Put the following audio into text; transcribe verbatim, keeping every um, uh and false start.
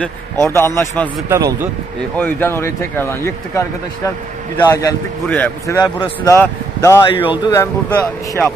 Orada anlaşmazlıklar oldu. E, o yüzden orayı tekrardan yıktık arkadaşlar. Bir daha geldik buraya. Bu sefer burası daha daha iyi oldu. Ben burada şey yaptım.